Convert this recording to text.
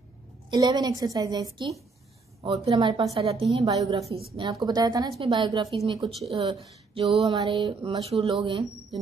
11 exercise है इसकी। और फिर हमारे पास आ जाती हैं बायोग्राफीज। मैंने आपको बताया था ना, इसमें बायोग्राफीज में कुछ जो हमारे मशहूर लोग हैं।